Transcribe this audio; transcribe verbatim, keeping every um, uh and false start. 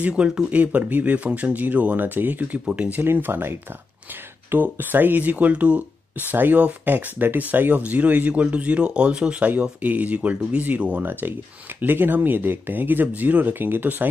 Equal to ए पर भी wave function zero होना चाहिए क्योंकि पोटेंशियल इनफाइनाइट था। तो psi is equal to psi of x, that is psi of zero is equal to zero, also psi of a is equal to भी zero होना चाहिए। लेकिन हम ये देखते हैं कि जब जीरो रखेंगे तो साइन।